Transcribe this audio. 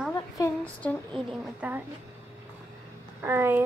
Now that Finn's done eating with that, I